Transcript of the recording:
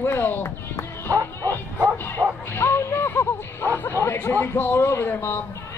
Will. Oh no! Make sure you call her over there, Mom.